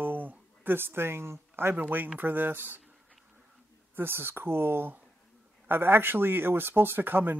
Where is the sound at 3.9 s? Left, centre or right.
Right.